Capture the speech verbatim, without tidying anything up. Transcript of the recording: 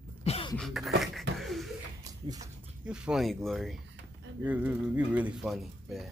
You, you funny, Glory. You're, you're, you're really funny, man.